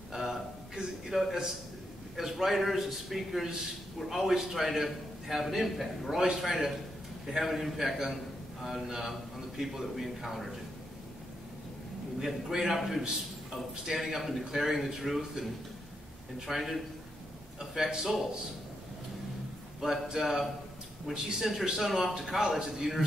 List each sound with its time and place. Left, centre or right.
0.1 s a sound: centre
2.1 s a man's voice: centre
12.2 s a man's voice: centre
16.4 s a man's voice: centre
17.6 s a man's voice: centre
19.8 s a man's voice: centre
21.6 s a man's voice: centre
22.8 s a man's voice: centre